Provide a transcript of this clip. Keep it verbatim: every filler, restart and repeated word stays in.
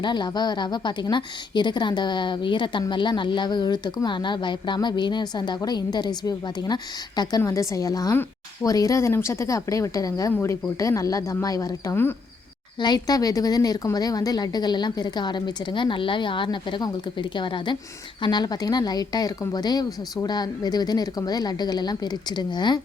ரவை ரவை பார்த்திங்கன்னா இருக்கிற அந்த ஈரத்தன்மையெல்லாம் நல்லாவே இழுத்துக்கும். அதனால் பயப்படாமல் பிகினர்ஸ் இருந்தால் கூட இந்த ரெசிபி பார்த்திங்கன்னா டக்குன்னு வந்து செய்யலாம். ஒரு இருபது நிமிஷத்துக்கு அப்படியே விட்டுருங்க. மூடி போட்டு நல்லா தம்மாய் வரட்டும். லைட்டாக வெது வெதுன்னு இருக்கும்போதே வந்து லட்டுகள் எல்லாம் பெருக்க ஆரம்பிச்சிருங்க. நல்லாவே ஆறின பிறகு உங்களுக்கு பிடிக்க வராது. அதனால் பார்த்திங்கன்னா லைட்டாக இருக்கும்போதே சூடாக வெது வெதுன்னு இருக்கும்போதே லட்டுகள் எல்லாம் பிரிச்சிடுங்க.